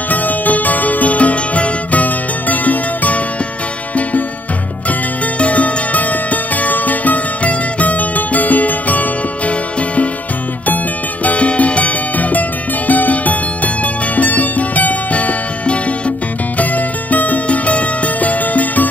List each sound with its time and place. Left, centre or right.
0.1 s music: left
5.4 s music: left
11.2 s music: left